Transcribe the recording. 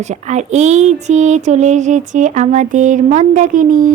আর এই যে চলে এসেছে আমাদের মন্দাকিনী।